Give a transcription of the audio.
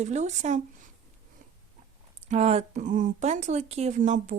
Дивлюся. Пензликів набор.